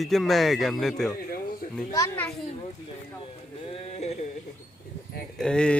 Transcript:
দিকে মেঘ এমনিতেও। এই।